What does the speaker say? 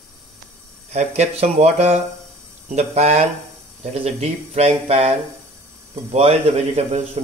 I have kept some water in the pan, that is a deep frying pan, to boil the vegetables to